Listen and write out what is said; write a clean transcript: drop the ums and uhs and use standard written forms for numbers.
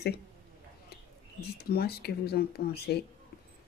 Dites-moi ce que vous en pensez.